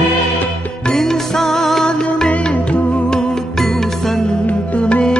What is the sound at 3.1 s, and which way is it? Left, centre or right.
Music, centre.